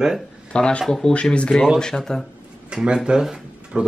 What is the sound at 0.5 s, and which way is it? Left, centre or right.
Speech, left.